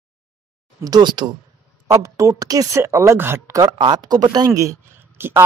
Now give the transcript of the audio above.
दोस्तों, अब टोटके से अलग हटकर आपको बताएंगे कि।